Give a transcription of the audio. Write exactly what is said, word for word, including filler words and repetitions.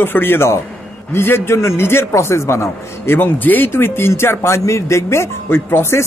সরিয়ে দাও, নিজের জন্য নিজের প্রসেস বানাও, এবং যেই তুমি তিন চার পাঁচ মিনিট দেখবে ওই প্রসেস।